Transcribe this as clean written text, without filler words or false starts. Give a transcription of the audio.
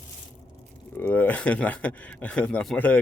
നമ്മുടെ.